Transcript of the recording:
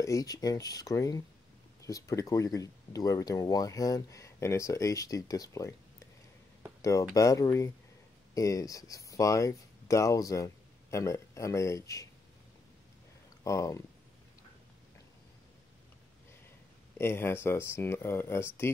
8-inch screen, which is pretty cool. You could do everything with one hand, and it's a HD display. The battery is 5,000 mAh. It has a SD